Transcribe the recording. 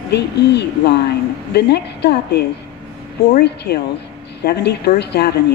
The E line. The next stop is Forest Hills, 71st Avenue.